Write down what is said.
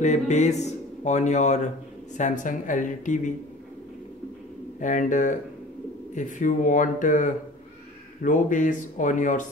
Play bass on your Samsung LED TV, and if you want low bass on your